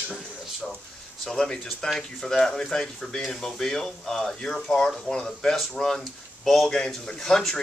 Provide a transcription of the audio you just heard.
With. So let me just thank you for that. Let me thank you for being in Mobile. You're a part of one of the best run bowl games in the country.